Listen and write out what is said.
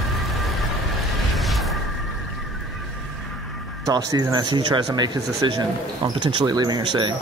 Offseason as he tries to make his decision on potentially leaving or staying.